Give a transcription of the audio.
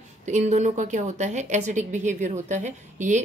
तो इन दोनों का क्या होता है, एसिडिक बिहेवियर होता है, ये।